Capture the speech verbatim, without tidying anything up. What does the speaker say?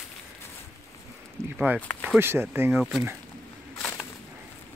You could probably push that thing open.